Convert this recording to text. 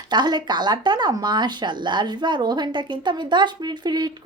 তাহলে কালারটা না মাশাআল্লাহ আসবে। আর ওভেনটা কিন্তু আমি 10 মিনিট প্রিহিট।